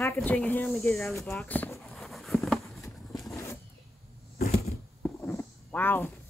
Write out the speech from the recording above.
Packaging in here, let me get it out of the box. Wow.